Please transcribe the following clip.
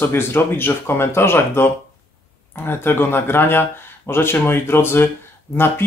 Sobie zrobić, że w komentarzach do tego nagrania możecie, moi drodzy, napisać.